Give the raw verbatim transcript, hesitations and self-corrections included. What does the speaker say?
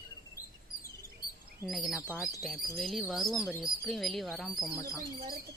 இன்னைக்கு நான் பார்த்துட்டேன். இப்போ வெளியே வருவோம் பாரு, எப்படியும் வெளியே வராமல் போக மாட்டான்.